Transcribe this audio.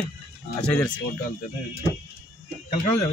अच्छा इधर से। डालते थे। कल कहाँ?